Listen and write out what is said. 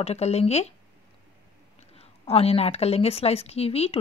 कर लेंगे। Onion add कर लेंगे स्लाइस की हुई।